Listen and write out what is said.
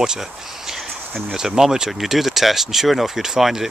water and your thermometer, and you do the test, and sure enough you'd find that it